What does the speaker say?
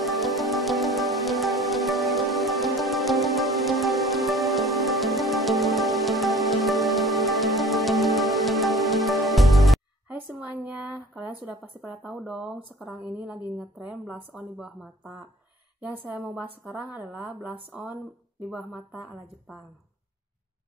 Hai semuanya, kalian sudah pasti pada tahu dong sekarang ini lagi ngetren blush on di bawah mata. Yang saya mau bahas sekarang adalah blush on di bawah mata ala Jepang.